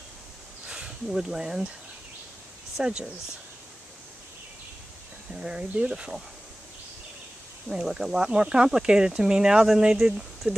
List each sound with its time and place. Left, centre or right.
0.7 s speech: centre
2.8 s speech: right
5.3 s speech: centre
7.6 s speech: centre
10.4 s speech: right